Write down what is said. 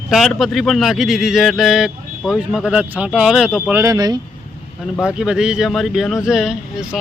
તાડપત્રી પણ નાખી દીધી છે, એટલે ભવિષ્યમાં કદાચ છાંટા આવે તો પલળે નહીં. અને બાકી બધી જે અમારી બહેનો છે એ.